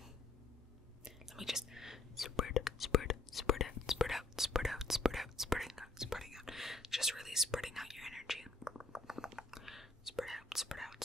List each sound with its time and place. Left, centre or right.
1.0 s whispering: centre
2.2 s whispering: left
4.1 s whispering: centre